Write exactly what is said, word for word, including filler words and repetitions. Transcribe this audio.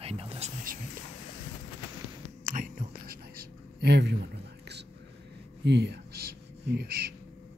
I know that's nice, right? I know that's nice. Everyone relax. Yes, yes.